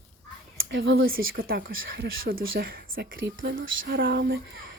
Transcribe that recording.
Волосечко також хорошо дуже закріплено шарами.